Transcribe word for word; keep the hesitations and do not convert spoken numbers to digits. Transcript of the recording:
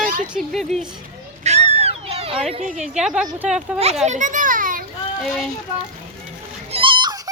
Küçük bebiş. Arkaya geç. Gel bak, bu tarafta var herhalde. Şurada da var. Evet.